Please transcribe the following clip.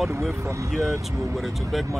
All the way from here to Owerri to beg money.